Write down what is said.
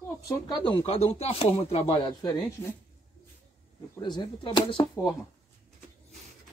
É uma opção de cada um. Cada um tem uma forma de trabalhar diferente, né? Eu, por exemplo, trabalho dessa forma.